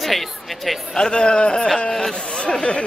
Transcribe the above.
ちゃいいっす、めっちゃいいっす。ありがとうございます。